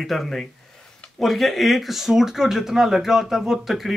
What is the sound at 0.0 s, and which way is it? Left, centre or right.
Speech, centre.